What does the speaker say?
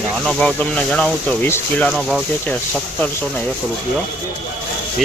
આનો ભાવ તમને જણાવું તો 20 કિલોનો ભાવ છે 1701 રૂપિયો.